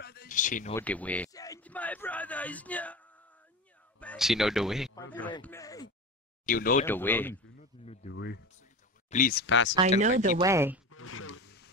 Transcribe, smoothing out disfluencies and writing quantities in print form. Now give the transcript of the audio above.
She know the way. Send my brothers, no. She know the way. You know the way. Please pass. I know the way.